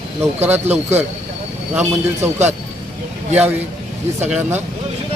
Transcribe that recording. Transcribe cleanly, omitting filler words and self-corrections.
लवकरात लवकर राम मंदिर चौकात यावे ही सगळ्यांना.